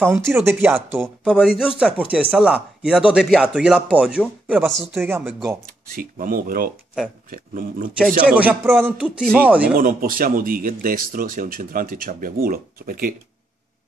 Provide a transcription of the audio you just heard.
Fa un tiro de piatto, proprio di dove sta il portiere, sta là, gliela do de piatto, gliela appoggio, quello passa sotto le gambe e go. Sì, ma mo però cioè, non possiamo Cioè, Dzeko ci ha provato in tutti i modi. Ma mo non possiamo dire che Destro sia un centravanti e ci abbia culo, perché.